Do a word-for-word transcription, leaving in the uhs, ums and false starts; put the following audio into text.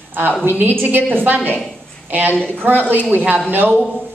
Uh, we need to get the funding, and currently we have no